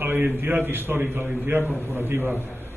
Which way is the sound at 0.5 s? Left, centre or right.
Right.